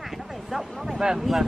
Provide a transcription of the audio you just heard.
Nó phải rộng, nó phải Vâng.